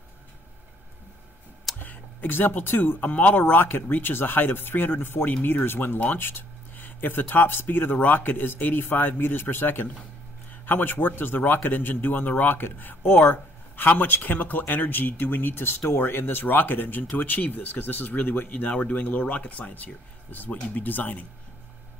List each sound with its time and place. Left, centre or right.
1.8 s a man's voice: left